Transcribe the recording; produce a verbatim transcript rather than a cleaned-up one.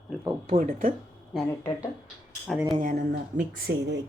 അല്പം ഉപ്പും എടുത്ത് ഞാനിട്ടിട്ട് അതിനെ ഞാനൊന്ന് മിക്സ് ചെയ്ത് വയ്ക്കും.